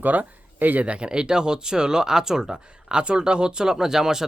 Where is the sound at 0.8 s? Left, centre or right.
Centre.